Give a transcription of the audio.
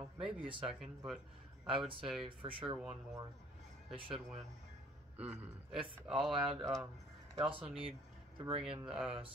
Maybe a second, but I would say for sure one more. They should win. Mm-hmm. If I'll add, they also need to bring in.